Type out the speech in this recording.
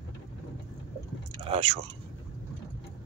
Аращ.